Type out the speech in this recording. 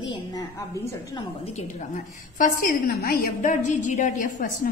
என்ன அப்படின்னு சொல்லிட்டு நமக்கு வந்து கேட்டிருக்காங்க. ஃபர்ஸ்ட் இதுக்கு நம்ம F dot G, G dot F first.